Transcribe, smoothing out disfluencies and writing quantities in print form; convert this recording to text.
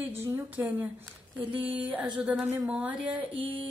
Queridinho Quênia. Ele ajuda na memória e